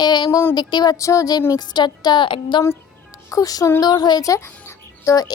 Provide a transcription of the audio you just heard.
এবং দেখতেই পাচ্ছ যে মিক্সচারটা একদম খুব সুন্দর হয়েছে। তো।